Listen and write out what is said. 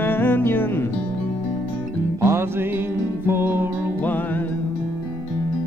Canyon, pausing for a while.